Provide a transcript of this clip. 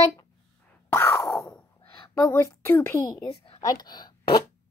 Like, but with two P's. Like.